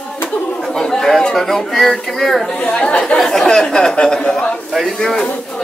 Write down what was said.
Oh, Dad's got no beard. Come here. How you doing?